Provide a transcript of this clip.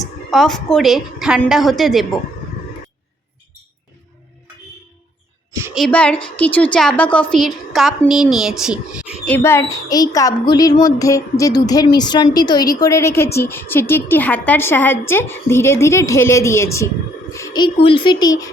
Of করে ঠান্ডা হতে দেব। এবার কিছু চা বা কফির কাপ নিয়ে নিয়েছি। এবার এই কাপগুলির মধ্যে যে দুধের মিশ্রণটি তৈরি করে রেখেছি সেটি একটি হাতার সাহায্যে ধীরে ধীরে ঢেলে দিয়েছি। এই কুলফিটি।